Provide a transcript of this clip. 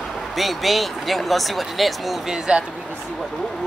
Bing, bing. Then we gonna see what the next move is after we can see what the whoop.